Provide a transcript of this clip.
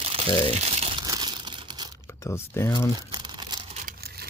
Okay, put those down.